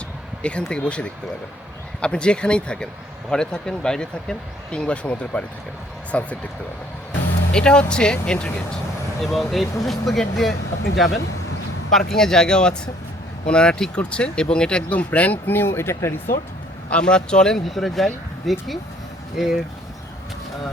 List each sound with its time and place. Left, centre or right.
0.4 s speech: centre
7.5 s speech: centre
9.2 s speech: centre; by 16.1 s left
16.9 s speech: centre